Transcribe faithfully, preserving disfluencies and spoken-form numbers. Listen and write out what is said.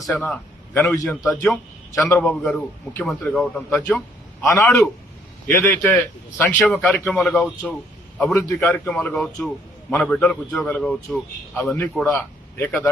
జనసేన ఘన విజయం తథ్యం, చంద్రబాబు గారు ముఖ్యమంత్రి కావటం తథ్యం. ఆనాడు ఏదైతే సంక్షేమ కార్యక్రమాలు కావచ్చు, అభివృద్ధి కార్యక్రమాలు కావచ్చు, మన బిడ్డలకు ఉద్యోగాలు కావచ్చు, అవన్నీ కూడా ఏకదా.